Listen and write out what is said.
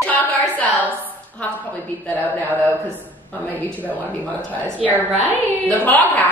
Talk ourselves. I'll have to probably beep that out now though, because on my YouTube I want to be monetized. You're right. The podcast.